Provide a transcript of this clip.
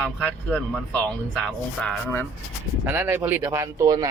ความคลาดเคลื่อนของมัน2 ถึง 3 องศาทั้งนั้น ดังนั้นในผลิตภัณฑ์ตัวไหน